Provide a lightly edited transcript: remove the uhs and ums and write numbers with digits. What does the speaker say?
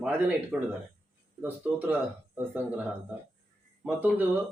ಭಾಳ ಜನ ಇಟ್ಕೊಂಡಿದ್ದಾರೆ. ಇದು ಸ್ತೋತ್ರ ಸಂಗ್ರಹ ಅಂತ. ಮತ್ತೊಂದು.